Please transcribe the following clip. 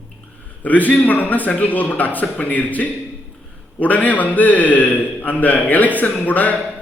Resign பண்ணோம்னா central government accept பண்ணிருச்சு. உடனே வந்து அந்த எலெக்ஷன் கூட.